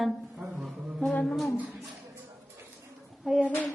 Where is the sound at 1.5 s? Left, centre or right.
Right.